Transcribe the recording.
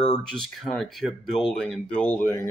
Just kind of kept building and building.